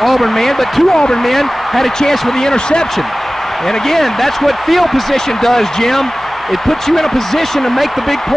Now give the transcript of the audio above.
Auburn man, but two Auburn men had a chance for the interception. And again, that's what field position does, Jim. It puts you in a position to make the big play.